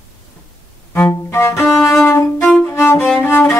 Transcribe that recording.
(no speech)